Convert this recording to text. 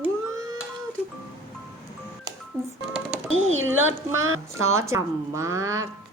ว้าวทุก นี่เลิศมาก ซอสฉ่ำมาก